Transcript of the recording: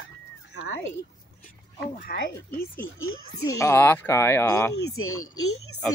Hi. Oh, hi. Easy, easy. Off, Kai, off. Easy, easy.